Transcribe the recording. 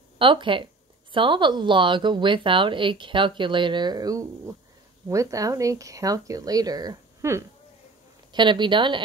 Okay, solve log without a calculator. Ooh, without a calculator. Can it be done?